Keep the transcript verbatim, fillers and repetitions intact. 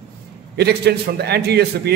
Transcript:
It extends from the anterior superior